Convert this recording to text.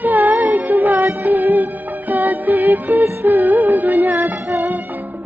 Baik mati, kasihku sungguh nyata.